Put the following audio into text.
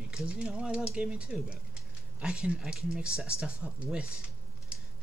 Because, you know, I love gaming too, but I can mix that stuff up with.